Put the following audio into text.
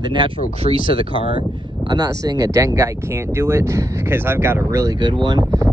The natural crease of the car. I'm not saying a dent guy can't do it, because I've got a really good one.